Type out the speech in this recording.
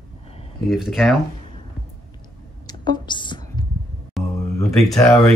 You for the cow? Oops. Oh, the big tower.